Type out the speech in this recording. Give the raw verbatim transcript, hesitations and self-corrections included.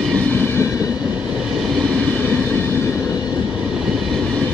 (no speech)